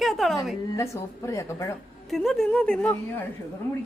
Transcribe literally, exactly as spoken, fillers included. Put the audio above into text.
നല്ല സൂപ്പർ ചക്കപ്പഴം. തിന്നോ തിന്നോ തിന്നോ. ഷുഗർ.